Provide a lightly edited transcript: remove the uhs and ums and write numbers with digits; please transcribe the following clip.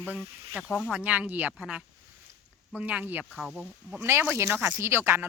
เบิ่งเจ้าของหอนยางเหยียบพะนะ เบิ่งยางเหยียบเขาบ่แน่บ่เห็นเนาะค่ะ สีเดียวกันเนาะ